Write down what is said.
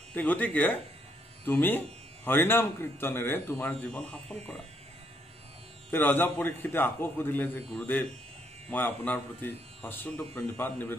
গতিকে তুমি হৰিনাম কীৰ্তনেৰে তোমাৰ জীৱন সফল কৰা। ৰজা পৰীক্ষিতে আকৌ সুধিলে যে গুৰুদেৱ, মই আপোনাৰ প্ৰতি সশ্ৰদ্ধ প্ৰণিপাত নিবেদন।